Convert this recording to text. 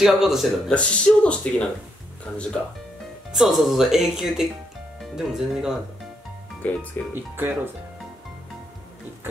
違うことしてたね。だから獅子落とし的な感じか。そうそうそうそう、永久的。でも全然いかないぞ。一回つける。一回やろうぜ。一回。